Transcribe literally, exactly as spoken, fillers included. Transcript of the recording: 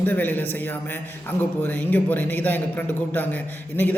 வேலைகளை செய்யாமல் அங்கே போகிறேன், இங்கே போகிறேன், இன்றைக்கி தான் எங்கள் ஃப்ரெண்டு கூப்பிட்டாங்க, இன்றைக்கி.